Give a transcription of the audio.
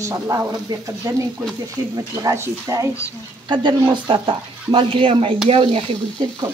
شاء الله، وربي يقدرني نكون في خدمة الغاشي تاعي قدر المستطاع، malgré معياوني يا أخي قلت لكم.